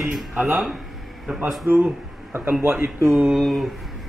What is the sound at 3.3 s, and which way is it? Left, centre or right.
Speech, centre.